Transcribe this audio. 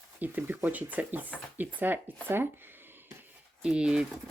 І тобі хочеться і це, і це. І